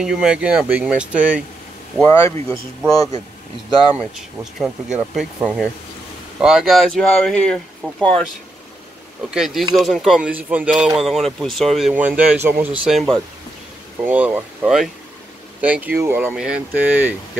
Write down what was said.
You're making a big mistake. Why? Because it's broken. It's damaged. Was trying to get a pick from here. Alright guys, you have it here for parts. Okay, this doesn't come. This is from the other one I'm gonna put. Sorry, the one there is almost the same, but from the other one. Alright. Thank you. Hola mi gente.